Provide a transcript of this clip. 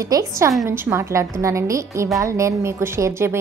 Takes channel నుంచి మాట్లాడుతున్నానండి. ఇవాళ నేను మీకు షేర్ చేయబోయే